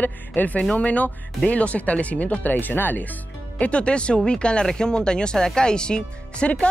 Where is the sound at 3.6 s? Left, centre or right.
Left.